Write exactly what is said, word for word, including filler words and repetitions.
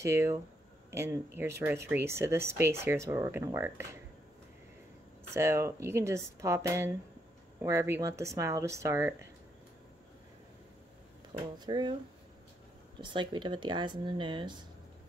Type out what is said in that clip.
Two, and here's row three. So this space here is where we're gonna work. So you can just pop in wherever you want the smile to start. Pull through, just like we did with the eyes and the nose.